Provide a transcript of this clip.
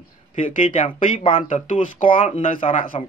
ភាគីទាំងពីរបានទទួលស្គាល់នៅសារៈសំ